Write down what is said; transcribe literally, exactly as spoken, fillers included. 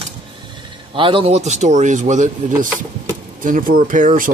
I don't know what the story is with it. It just it's in for repair, so.